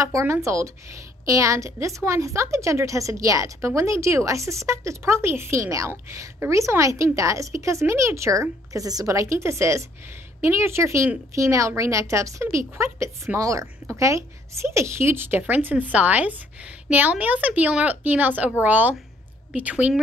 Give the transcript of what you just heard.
4 months old, and this one has not been gender tested yet, but when they do, I suspect it's probably a female. The reason why I think that is because miniature, because this is what I think this is, miniature female ringneck doves tend to be quite a bit smaller, okay? See the huge difference in size? Now, males and females overall, between